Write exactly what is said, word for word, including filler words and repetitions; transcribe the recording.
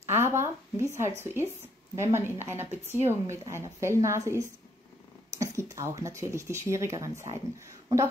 Aber wie es halt so ist, wenn man in einer Beziehung mit einer Fellnase ist, es gibt auch natürlich die schwierigeren Seiten. Und auch